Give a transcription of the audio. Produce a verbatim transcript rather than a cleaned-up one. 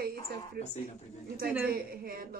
Ita Sasa ina prevent. Itaje hair.